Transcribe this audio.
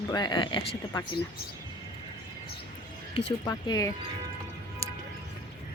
একসাথে পাকে না, কিছু পাকে।